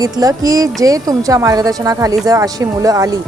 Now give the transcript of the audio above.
सांगितलं की जे तुमच्या मार्गदर्शनाखाली जर अशी मुलं आली.